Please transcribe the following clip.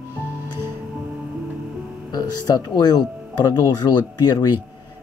Statoil продолжила первый